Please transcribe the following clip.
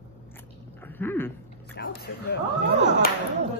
Scallops are good.